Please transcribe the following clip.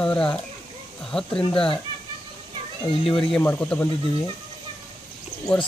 2010ರಿಂದ ಇಲ್ಲಿವರೆಗೆ ಮಾಡ್ಕೋತ ಬಂದಿದ್ದೀವಿ. ವರ್ಷ.